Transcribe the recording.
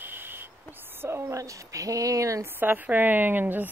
There's so much pain and suffering and just